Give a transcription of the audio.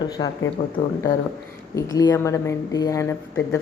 Shock అయిపోతూ ఉంటారు. ఇడ్లీ అమ్మడం ఏంటి, ఆయన పెద్ద.